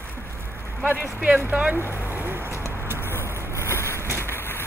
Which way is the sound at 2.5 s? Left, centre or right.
Right.